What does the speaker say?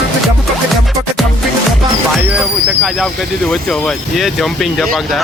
ભાઈઓએ હું ચક્કા જામ કરી દીધું વચ્ચો વચ્ચ. એ જમ્પિંગ જપાક થાય.